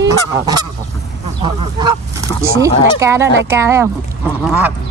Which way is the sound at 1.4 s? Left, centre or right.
Centre.